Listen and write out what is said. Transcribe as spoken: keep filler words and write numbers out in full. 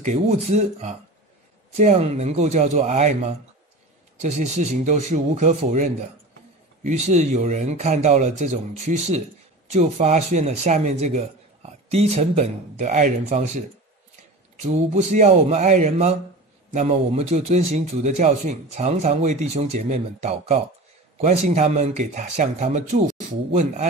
给物资啊，这样能够叫做爱吗？这些事情都是无可否认的。于是有人看到了这种趋势，就发现了下面这个啊低成本的爱人方式。主不是要我们爱人吗？那么我们就遵行主的教训，常常为弟兄姐妹们祷告，关心他们，给他向他们祝福问安。